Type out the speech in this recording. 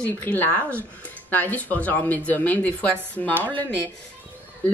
J'ai pris large. Dans la vie, je porte genre médium, même des fois small, là, mais.